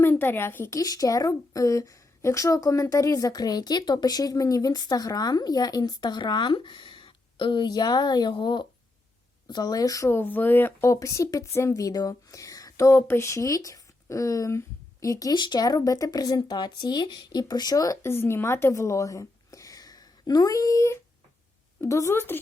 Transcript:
Коментарях, які ще якщо коментарі закриті, то пишіть мені в інстаграм. Я інстаграм, я його залишу в описі під цим відео. То пишіть, які ще робити презентації і про що знімати влоги. Ну і до зустрічі!